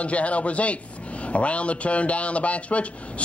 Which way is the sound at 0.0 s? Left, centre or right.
Left.